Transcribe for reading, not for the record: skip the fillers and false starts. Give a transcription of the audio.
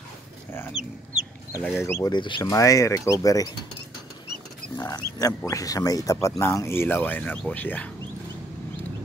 Ayan. Lalagay ko po dito sa may recovery. Yan po siya sa may itapat ng ilaw. Ayan na po siya.